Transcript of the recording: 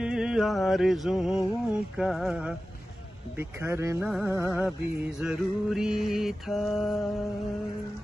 आरज़ू का बिखरना भी जरूरी था।